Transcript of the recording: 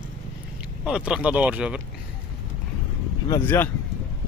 الطريق نتاع دوار جابر. مزيان.